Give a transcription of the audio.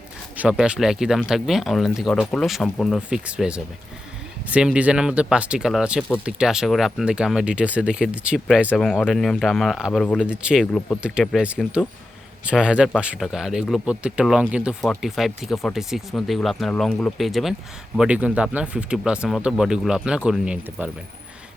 শপে আসলে একই দাম থাকবে, অনলাইন থেকে অর্ডার করলেও সম্পূর্ণ ফিক্সড প্রাইস হবে। সেম ডিজাইনের মধ্যে পাঁচটি কালার আছে, প্রত্যেকটা আশা করি আপনাদেরকে আমরা ডিটেলসে দেখিয়ে দিচ্ছি। প্রাইস এবং অর্ডার নিয়মটা আমার আবার বলে দিচ্ছি। এগুলো প্রত্যেকটা প্রাইস কিন্তু 6500 টাকা। আর এগুলো প্রত্যেকটা লং কিন্তু 45 থেকে 46 মধ্যে এগুলো আপনারা লংগুলো পেয়ে যাবেন। বডি কিন্তু আপনার 50 প্লাসের মতো বডিগুলো আপনারা করে নিয়ে নিতে পারবেন।